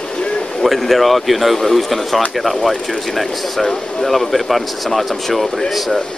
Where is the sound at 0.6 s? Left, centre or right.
Centre.